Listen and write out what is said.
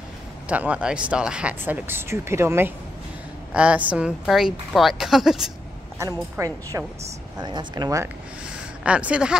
Don't like those style of hats, they look stupid on me. Some very bright coloured animal print shorts. I think that's going to work. See, the hat.